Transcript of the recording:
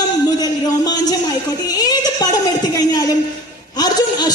മുതൽ രോമാഞ്ചമായിക്കോട്ടെ, ഏത് പടം എടുത്തു കഴിഞ്ഞാലും അർജുൻ.